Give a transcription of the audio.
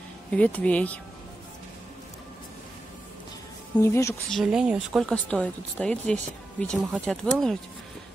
ветвей. Не вижу, к сожалению, сколько стоит. Тут стоит здесь, видимо, хотят выложить.